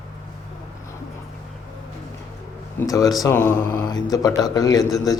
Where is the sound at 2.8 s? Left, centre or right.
Centre.